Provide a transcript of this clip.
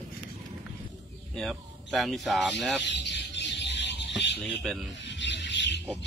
นี่ครับแต้มที่3นะครับ นี่เป็น กบ